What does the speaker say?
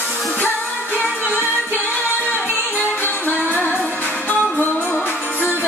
駆け抜ける稲妻。